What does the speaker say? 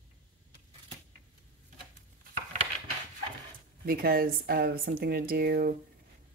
Because of something to do.